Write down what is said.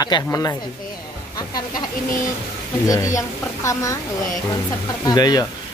Akeh meneh iki. Konsep ya. Akankah ini menjadi yang pertama? Weh, konsep pertama. Iya.